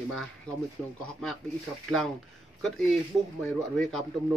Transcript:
Mă hlâo mơnit mông kâo hơ̆k mơak ƀing ih krăp lăng. Kơt ih ƀuh mơi ruă ruê kăm tŭm nô.